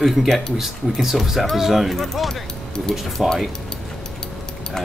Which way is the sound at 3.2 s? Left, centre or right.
Centre.